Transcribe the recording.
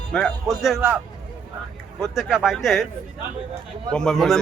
মানে প্রত্যেকটা বাইটে বোম্বাই।